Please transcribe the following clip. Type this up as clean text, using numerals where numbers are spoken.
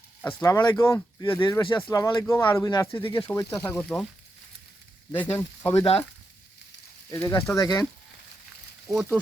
আসসালামু আলাইকুম প্রিয় দেশবাসী, আসসালামু আলাইকুম। আরবি নার্সারি থেকে শুভেচ্ছা স্বাগতম। দেখেন সবেদা, এই যে গাছটা দেখেন কত।